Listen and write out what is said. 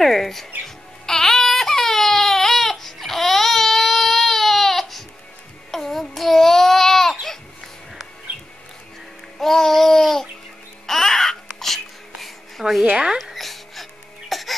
Oh yeah?